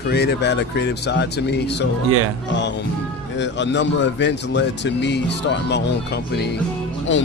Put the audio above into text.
Creative, I had a creative side to me. So a number of events led to me starting my own company, own.